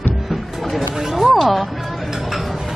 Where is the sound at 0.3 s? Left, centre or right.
Centre.